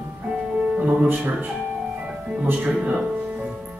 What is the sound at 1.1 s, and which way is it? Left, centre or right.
Speech, right.